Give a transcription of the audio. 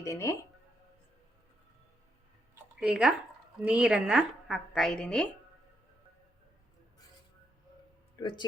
ಇದ್ದೀನಿ. ಈಗ ನೀರನ್ನು ಹಾಕ್ತಾಯಿದ್ದೀನಿ. ರುಚಿ.